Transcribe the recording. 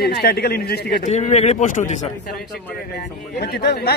स्टॅटिकल investigator. ती वेगळी post होती सर. मग तिथं नाही.